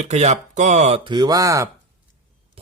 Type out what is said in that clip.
ขยับก็ถือว่า